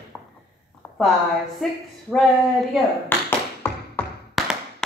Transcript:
5, 6, ready, go.